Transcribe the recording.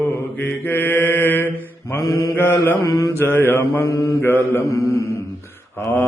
ಯೋಗಿಗೆ ಮಂಗಲಂ ಜಯ ಮಂಗಲಂ.